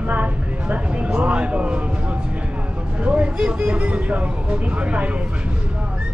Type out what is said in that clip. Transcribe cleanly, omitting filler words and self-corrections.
Masks must be worn on board. Law enforcement control will be provided.